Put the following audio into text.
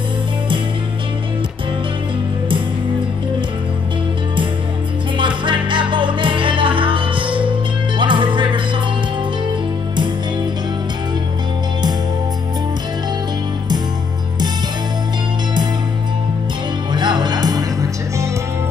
For my friend Ebony in the house, one of her favorite songs. Hola, hola, buenas noches.